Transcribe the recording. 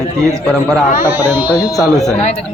तीच परंपरा आतापर्यंत ही चालूच आहे.